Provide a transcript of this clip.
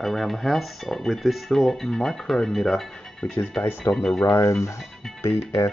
around the house with this little Micromitter, which is based on the Rome BF